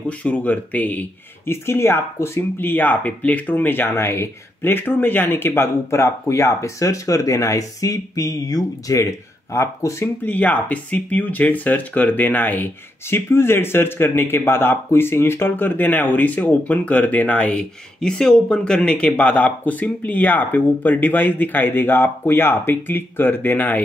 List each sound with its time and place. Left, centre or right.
0.2 s speech: left
1.5 s speech: left
10.2 s speech: left
18.0 s speech: centre; by 23.8 s left